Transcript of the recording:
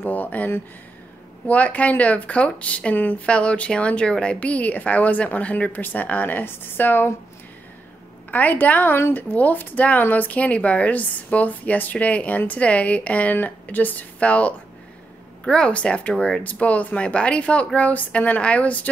And what kind of coach and fellow challenger would I be if I wasn't 100% honest? So I wolfed down those candy bars both yesterday and today and just felt gross afterwards. Both my body felt gross, and then I was